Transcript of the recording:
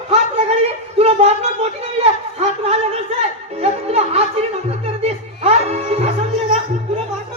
हात लगाडी तुला बाप ना पोटी नाही हात ना लगाडसे तुला हात चिरी नंतर कर दिस. हा, तू काय समजले ना तुला बाप.